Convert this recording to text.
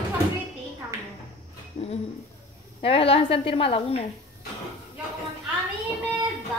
Critican. A veces lo hacen sentir mal a uno. Yo como a mí me da.